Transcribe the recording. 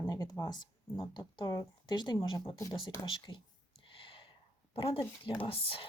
Не від вас. Ну, тобто тиждень може бути досить важкий. Порада для вас.